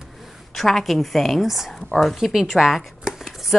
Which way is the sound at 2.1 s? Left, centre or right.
Centre.